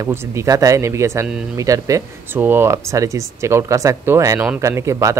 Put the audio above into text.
कुछ दिखाता है नेविगेशन मीटर पे। सो आप सारी चीज़ चेकआउट कर सकते हो। एंड ऑन करने के बाद।